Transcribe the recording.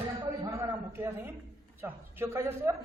그냥 빨리 반응을 한번 볼게요, 선생님. 자, 기억하셨어요?